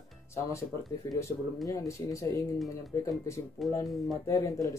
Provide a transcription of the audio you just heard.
Sama seperti video sebelumnya, di sini saya ingin menyampaikan kesimpulan materi yang telah.